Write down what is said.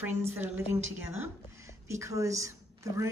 Friends that are living together, because the room.